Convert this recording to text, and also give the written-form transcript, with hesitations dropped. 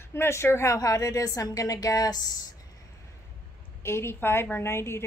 I'm not sure how hot it is. I'm gonna guess 85 or 90